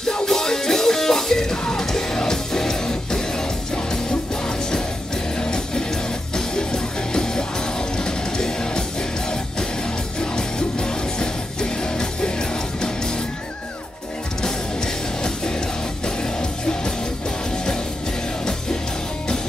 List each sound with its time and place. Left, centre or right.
0.1 s music: centre
10.3 s music: centre
14.4 s music: centre